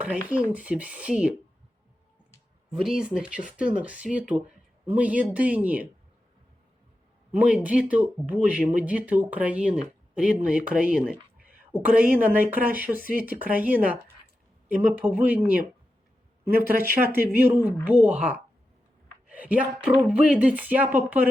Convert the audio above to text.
Українці всі в різних частинах світу, ми єдині. Ми діти Божі, ми діти України, рідної країни. Україна найкраща в світі країна, і ми повинні не втрачати віру в Бога. Як провидець я попереджаю.